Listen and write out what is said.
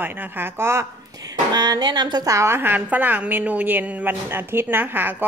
นะคะ ก็ มาแนะนำสาวๆอาหารฝรั่งเมนูเย็นวันอาทิตย์นะคะก็